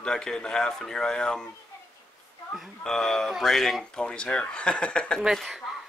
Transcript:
Decade and a half, and here I am braiding Pony's hair. With.